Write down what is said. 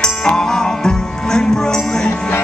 Ah, Brooklyn, Brooklyn.